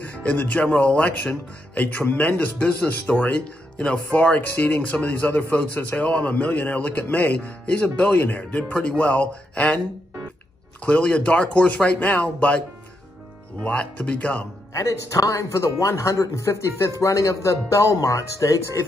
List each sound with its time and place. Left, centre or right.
0.2 s speech: left
1.8 s a man's voice: left
4.1 s a man's voice: left
10.8 s speech: left
14.7 s speech: left